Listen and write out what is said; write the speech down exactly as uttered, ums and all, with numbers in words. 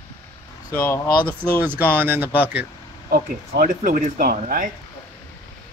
So all the fluid's gone in the bucket. Okay, all the fluid is gone, right?